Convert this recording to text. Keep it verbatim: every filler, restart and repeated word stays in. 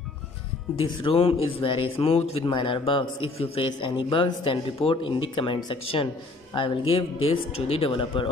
This ROM is very smooth with minor bugs. If you face any bugs, then report in the comment section. I will give this to the developer.